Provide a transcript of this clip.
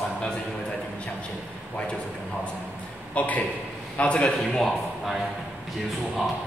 3，那是因为在第一象限，y 就是根号3。OK，那这个题目来结束哈。